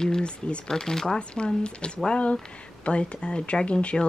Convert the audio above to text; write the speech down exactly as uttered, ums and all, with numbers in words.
Use these broken glass ones as well, but uh, Dragon Shield.